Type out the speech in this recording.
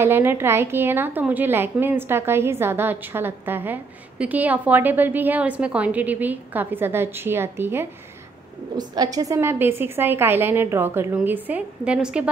Eyeliner try किए ना तो मुझे लैक्मे इंस्टा का ही ज़्यादा अच्छा लगता है, क्योंकि ये अफोर्डेबल भी है और इसमें क्वांटिटी भी काफ़ी ज़्यादा अच्छी आती है। उस अच्छे से मैं बेसिक सा एक आईलाइनर ड्रॉ कर लूँगी इससे। Then उसके बाद।